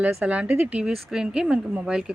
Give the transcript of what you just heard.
Colours. అలాంటిది TV స్క్రీన్కి మనకి మొబైల్కి.